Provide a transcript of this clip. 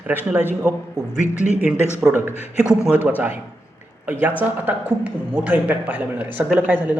Rationalising of weekly index product हे खूप महत्त्वाचं आहे. याचा आता खूप मोठा इम्पॅक्ट पाहायला मिळणार आहे. सध्याला काय झालेलं?